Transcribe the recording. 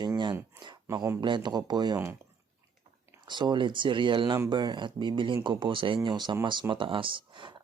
Yan. Makumpleto ko po yung solid serial number at bibilhin ko po sa inyo sa mas mataas.